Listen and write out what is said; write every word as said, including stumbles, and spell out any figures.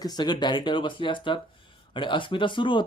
की सगळे dining table बसले असतात आणि अस्मिता सुरू होते.